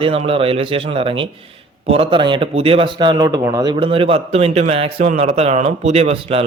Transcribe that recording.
നമ്മൾ റെയിൽവേ സ്റ്റേഷനിൽ ഇറങ്ങി പുറത്തിറങ്ങിയിട്ട് പുതിയ ബസ് സ്റ്റാൻഡിലോട്ട് പോകണം. അത് ഇവിടുന്ന് ഒരു 10 മിനിറ്റ് മാക്സിമം നടത്ത കാണും പുതിയ ബസ്.